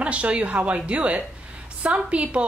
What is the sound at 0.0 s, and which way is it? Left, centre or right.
A woman's voice, right.